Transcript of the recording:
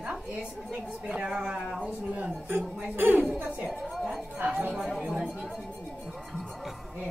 Esse que tem que esperar os lanos, mais ou menos tá certo, tá? Agora é.